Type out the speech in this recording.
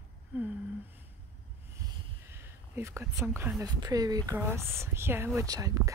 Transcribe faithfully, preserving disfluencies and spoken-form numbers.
Hmm. We've got some kind of prairie grass here, which I'd